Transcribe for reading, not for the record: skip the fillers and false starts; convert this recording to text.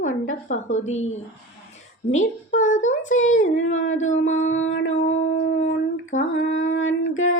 கொண்ட பகுதி. நிற்பதும் செல்வதுமானோன் காண்க.